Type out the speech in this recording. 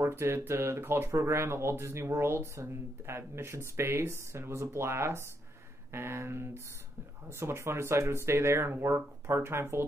Worked at the college program at Walt Disney World and at Mission Space, and it was a blast. And so much fun, I decided to stay there and work part-time, full.